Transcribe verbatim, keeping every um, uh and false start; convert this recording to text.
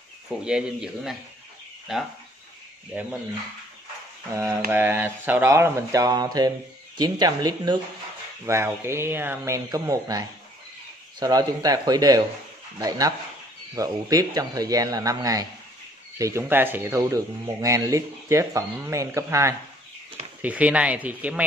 Phụ gia dinh dưỡng này. Đó, để mình à, và sau đó là mình cho thêm chín trăm lít nước vào cái men cấp một này. Sau đó chúng ta khuấy đều, đậy nắp và ủ tiếp trong thời gian là năm ngày thì chúng ta sẽ thu được một nghìn lít chế phẩm men cấp hai. Thì khi này thì cái men